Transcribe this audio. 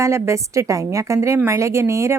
Best time, ಯಾಕಂದರೆ ಮಳೆಗೆ ನೇರ.